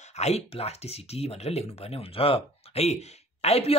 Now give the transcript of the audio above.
High plasticity भनेर लेख्नुपर्ने हुन्छ है। आइपी।